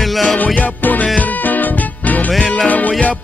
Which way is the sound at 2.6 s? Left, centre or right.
Left.